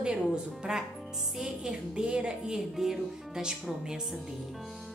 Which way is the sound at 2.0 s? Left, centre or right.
Right.